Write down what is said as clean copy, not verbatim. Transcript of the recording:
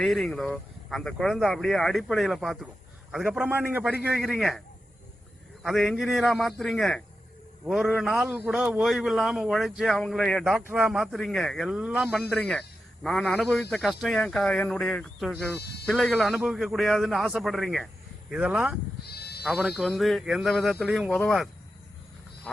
செய்கிறீங்களோ அந்த குழந்தை அப்படியே அடிப்படையில் பார்த்துக்கும். அதுக்கப்புறமா நீங்கள் படிக்க வைக்கிறீங்க, அதை என்ஜினியராக மாத்துறீங்க, ஒரு நாள் கூட ஓய்வு இல்லாமல் உழைச்சி அவங்கள டாக்டராக மாத்துறீங்க, எல்லாம் பண்ணுறீங்க. நான் அனுபவித்த கஷ்டம் என்னுடைய பிள்ளைகள் அனுபவிக்க கூடாதுன்னு ஆசைப்படுறீங்க. இதெல்லாம் அவனுக்கு வந்து எந்த விதத்திலையும் உதவாது.